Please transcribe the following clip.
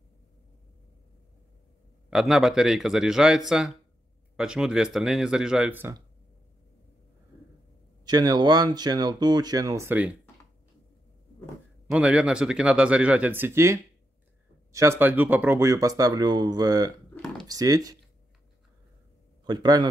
Одна батарейка заряжается. Почему две остальные не заряжаются? Channel 1, Channel 2, Channel 3. Ну, наверное, все-таки надо заряжать от сети. Сейчас пойду попробую, поставлю в сеть. Хоть правильно.